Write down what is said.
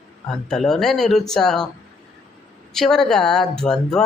అంతలోనే నిరుత్సాహం. చివరగా ద్వంద్వ.